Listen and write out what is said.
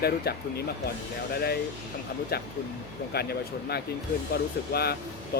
ได้รู้จักทุนนี้มาก่อนอยู่แล้วและได้ทำความรู้จักทุนโครงการเยาวชนมากยิ่งขึ้น ก็รู้สึกว่า